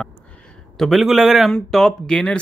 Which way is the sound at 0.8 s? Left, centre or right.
Centre.